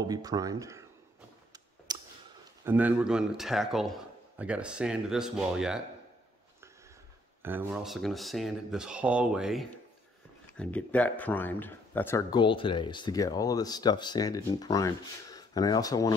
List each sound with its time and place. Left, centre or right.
0.0 s speech: centre
1.9 s clicking: centre
2.6 s a man's voice: centre
7.4 s a man's voice: centre